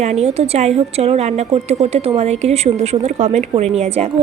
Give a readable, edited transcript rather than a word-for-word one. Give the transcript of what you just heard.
জানিও। তো যাই হোক, চলো রান্না করতে করতে তোমাদের কিছু সুন্দর সুন্দর কমেন্ট পড়ে নেওয়া যাক।